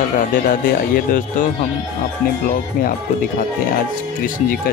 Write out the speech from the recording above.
राधे राधे। आइए दोस्तों, हम अपने ब्लॉग में आपको दिखाते हैं आज कृष्ण जी का।